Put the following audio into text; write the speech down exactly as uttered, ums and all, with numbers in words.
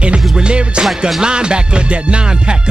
And niggas with lyrics like a linebacker, that nine-packer.